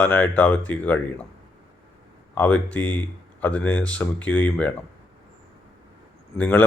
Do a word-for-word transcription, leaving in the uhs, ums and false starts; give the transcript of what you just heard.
ആയിട്ട് ആ വ്യക്തിക്ക് കഴിയണം. ആ വ്യക്തി അതിന് ശ്രമിക്കുകയും വേണം. നിങ്ങളെ.